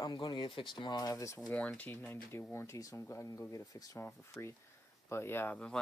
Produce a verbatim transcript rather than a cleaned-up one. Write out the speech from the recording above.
I'm going to get it fixed tomorrow. I have this warranty, ninety day warranty, so I'm, I can go get it fixed tomorrow for free. But yeah, I've been playing.